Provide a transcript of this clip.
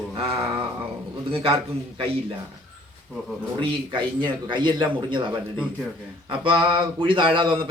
നിങ്ങൾക്കാർക്കും കൈയില്ല, മുറി കഴിഞ്ഞ കൈയെല്ലാം മുറിഞ്ഞതാ പലരുടെയും. അപ്പൊ ആ കുഴി താഴാതെ വന്നപ്പോ.